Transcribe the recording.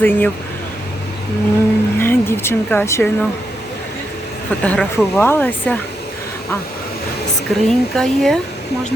Дівчинка щойно фотографувалася. А, скринька є, можна.